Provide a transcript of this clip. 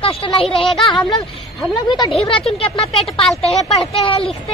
कष्ट नहीं रहेगा। हम लोग भी तो ढीबरा चुन के अपना पेट पालते हैं, पढ़ते हैं, लिखते।